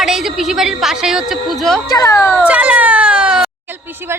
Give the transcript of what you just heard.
আর এই যে পিসি বাড়ির পাশেই হচ্ছে পুজো। চলো চলো পিসি বাড়ি।